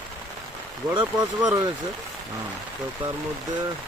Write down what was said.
গড়ে 5 বার হয়েছে। তো তার মধ্যে।